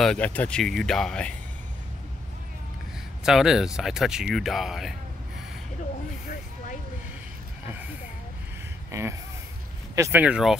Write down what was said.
I touch you, you die. That's how it is. I touch you, you die. It'll only hurt slightly. Not too bad. Yeah. His fingers are all